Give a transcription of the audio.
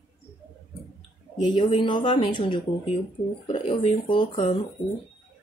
E aí, eu venho novamente onde eu coloquei o púrpura, eu venho colocando o